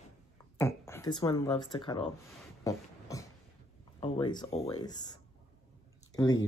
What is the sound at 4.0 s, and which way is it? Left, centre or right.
Speech, centre.